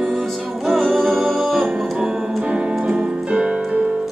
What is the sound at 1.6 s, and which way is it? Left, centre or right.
Music, centre.